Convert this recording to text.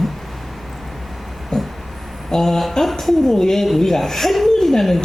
앞으로의 우리가 할머니라는.